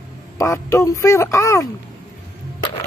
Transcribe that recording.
Patung Fir'aun.